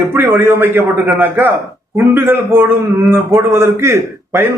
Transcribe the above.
எப்படி வடிவமைக்கப்பட்டிருக்கனாக்கா, குண்டுகள் போடுவதற்கு பயன்.